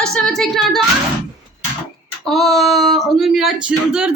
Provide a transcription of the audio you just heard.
Arkadaşlar tekrardan. Aa, Onur Miraç çıldırdı.